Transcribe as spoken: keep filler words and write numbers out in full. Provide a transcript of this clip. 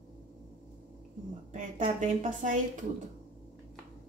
Vamos apertar bem pra sair tudo.